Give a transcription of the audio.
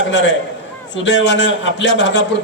लागणार आहे. सुदैवानं आपल्या भागापुरतं.